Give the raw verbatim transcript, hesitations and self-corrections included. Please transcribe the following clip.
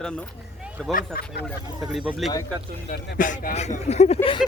मित्रांनो, तर बघू शकता एवढी आपली सगळी पब्लिक.